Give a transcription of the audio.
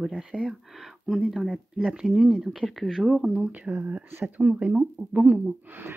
La faire. On est dans la pleine lune et dans quelques jours, donc ça tombe vraiment au bon moment.